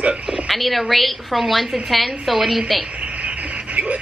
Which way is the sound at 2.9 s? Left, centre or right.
Right.